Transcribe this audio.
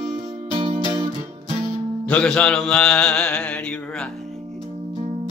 Took us on a mighty ride.